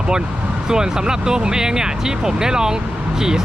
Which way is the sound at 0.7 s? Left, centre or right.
Centre.